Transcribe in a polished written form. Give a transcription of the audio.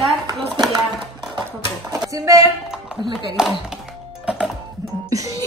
Los que ya toqué. Sin ver la carita.